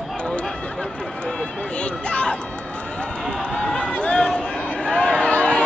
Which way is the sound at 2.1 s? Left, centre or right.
Left.